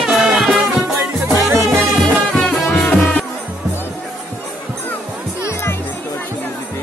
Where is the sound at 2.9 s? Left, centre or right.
Left.